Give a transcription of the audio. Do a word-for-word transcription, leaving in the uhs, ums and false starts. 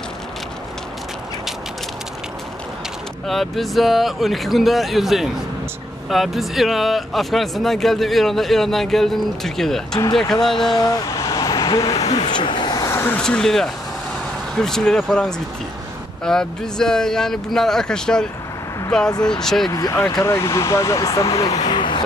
Biz on iki günde yoldayım. Biz İran, Afganistan'dan geldim, İran'da, İran'dan geldim Türkiye'de. Şimdiye kadar bir, bir buçuk, bir buçuk lira, bir buçuk lira paramız gitti. Biz yani bunlar arkadaşlar bazı şeye gidiyor, Ankara'ya gidiyor, bazı İstanbul'a gidiyor.